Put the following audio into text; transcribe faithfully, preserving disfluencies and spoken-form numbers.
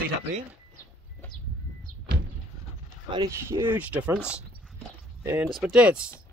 Up there made a huge difference, and it's my dad's.